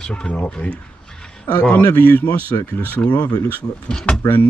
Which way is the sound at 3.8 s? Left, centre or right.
Centre.